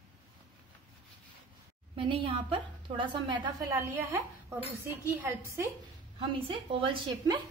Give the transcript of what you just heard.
मैंने यहाँ पर थोड़ा सा मैदा फैला लिया है और उसी की हेल्प से हम इसे ओवल शेप में